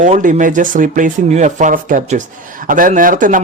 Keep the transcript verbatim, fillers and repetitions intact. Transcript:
Old images, replacing new F R S captures. അതായത് നേരത്തെ.